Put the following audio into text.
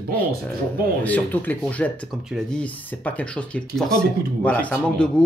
Bon, c'est toujours bon. Surtout que les courgettes, comme tu l'as dit, c'est pas quelque chose qui est Qui n'a pas beaucoup de goût. Voilà, ça manque de goût.